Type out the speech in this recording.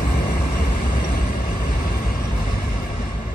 (no speech)